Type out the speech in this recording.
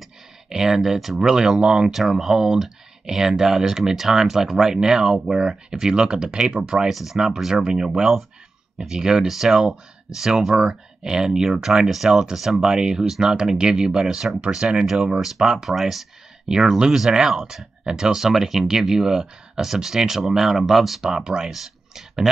And it's really a long-term hold. And there's going to be times like right now where if you look at the paper price, it's not preserving your wealth. If you go to sell silver and you're trying to sell it to somebody who's not going to give you but a certain percentage over spot price, you're losing out until somebody can give you a substantial amount above spot price.